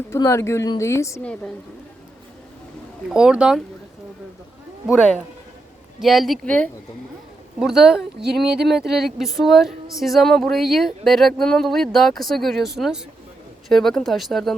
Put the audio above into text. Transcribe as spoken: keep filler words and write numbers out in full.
Pınar Gölü'ndeyiz. Güney'e benziyor. Oradan buraya geldik ve burada yirmi yedi metrelik bir su var. Siz ama burayı berraklığından dolayı daha kısa görüyorsunuz. Şöyle bakın taşlardan.